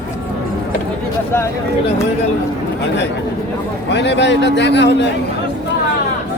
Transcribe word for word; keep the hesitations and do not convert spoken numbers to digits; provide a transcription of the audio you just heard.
এটা হয়ে গেল, হয় নাই, হয় নাই ভাই, এটা দেখা হলে।